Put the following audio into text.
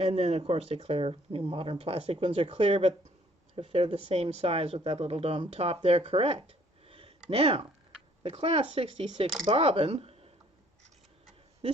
And then, of course, the clear new modern plastic ones are clear, but if they're the same size with that little dome top, they're correct. Now, the Class 66 bobbin, this